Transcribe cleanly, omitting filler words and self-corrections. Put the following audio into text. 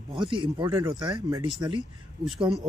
बहुत ही इम्पोर्टेंट होता है मेडिसिनली, उसको हम।